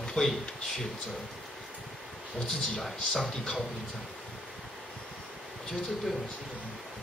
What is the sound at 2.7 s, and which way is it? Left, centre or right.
Speech, centre.